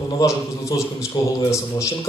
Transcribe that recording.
Повноважень Кузнецовського міського голови Самощенка.